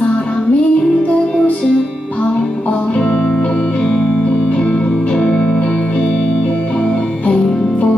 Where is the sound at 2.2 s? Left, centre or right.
Left.